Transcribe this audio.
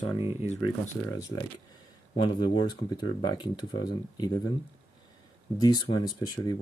Sony is really considered as like one of the worst computers back in 2011. This one especially.